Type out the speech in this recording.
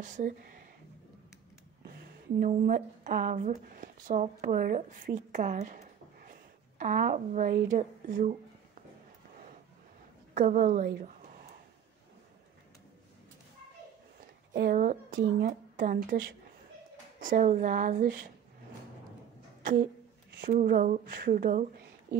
Numa ave só para ficar à beira do cavaleiro. Ela tinha tantas saudades que chorou, chorou.